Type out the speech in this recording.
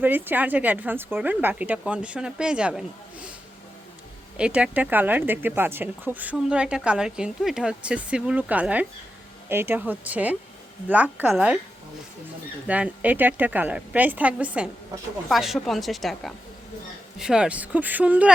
Delivery charge আগে advance করবেন, বাকিটা কন্ডিশনে পেয়ে যাবেন। এটা একটা কালার দেখতে পাচ্ছেন, খুব সুন্দর একটা কালার কিন্তু। এটা হচ্ছে সিবুলু কালার, এটা হচ্ছে ব্ল্যাক কালার, দেন এটা একটা কালার। প্রাইস থাকবে সেম 550 টাকা। শার্টস খুব সুন্দর।